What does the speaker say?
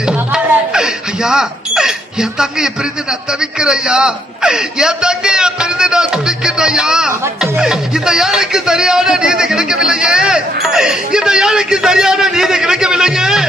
ஐயா, என் தங்கையை பிரிந்து நான் தவிக்கிறேன் ஐயா. என் தங்கையை பிரிந்து நான் துடிக்கிறேன் ஐயா. இந்த ஏழைக்கு சரியான நீதி கிடைக்கவில்லையே. இந்த ஏழைக்கு சரியான நீதி கிடைக்கவில்லையே.